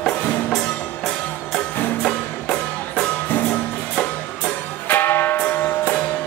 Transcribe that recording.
(no speech)